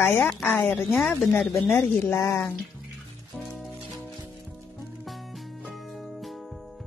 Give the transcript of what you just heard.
Supaya airnya benar-benar hilang.